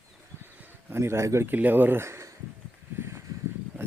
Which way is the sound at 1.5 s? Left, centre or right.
Right.